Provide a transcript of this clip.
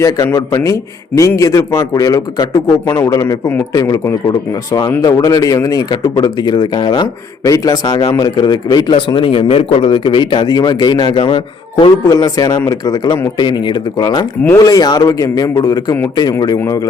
Convert பண்ணி நீங்கள் எதிர்பார்க்கக்கூடிய அளவுக்கு கட்டுக்கோப்பான உடலமைப்பு முட்டை உங்களுக்கு வந்து கொடுக்குங்க. ஸோ அந்த உடல் எடையை வந்து நீங்கள் கட்டுப்படுத்திக்கிறதுக்காக தான் வெயிட் லாஸ் ஆகாமல் இருக்கிறதுக்கு, வெயிட் லாஸ் வந்து நீங்கள் மேற்கொள்றதுக்கு, வெயிட் அதிகமாக கெயின் ஆகாமல் கொழுப்புகள்லாம் சேராமல் இருக்கிறதுக்கெல்லாம் முட்டையை நீங்கள் எடுத்துக்கொள்ளலாம். மூளை ஆரோக்கியம் மேம்படுவதற்கு முட்டை உங்களுடைய உணவுகளை.